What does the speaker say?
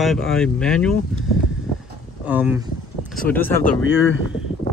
5i manual. So it does have the rear.